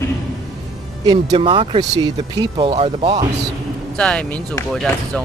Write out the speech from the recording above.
In democracy, the people are the boss. 在民主国家之中，